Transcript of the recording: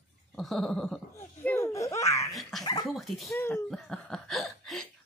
哎呦我的天哪！